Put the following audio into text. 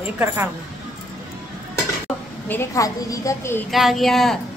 एक कर मेरे खातू जी का केक आ गया।